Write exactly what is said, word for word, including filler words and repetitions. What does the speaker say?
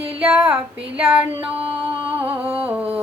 दिल्या पिल्यांनो.